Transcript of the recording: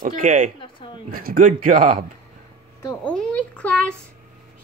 Okay. Good job. The only class.